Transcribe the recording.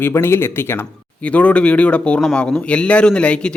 വിപണിയിൽ എത്തിക്കണം. ഇതോടുകൂടി വീഡിയോ ഇവിടെ പൂർണ്ണമാകുന്നു. എല്ലാവരും ഒന്ന് ലൈക്ക്.